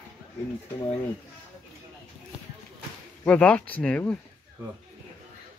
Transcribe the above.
In Cwmaman. Well, that's new. What?